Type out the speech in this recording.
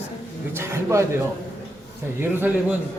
이거 잘 봐야 돼요. 자, 예루살렘은.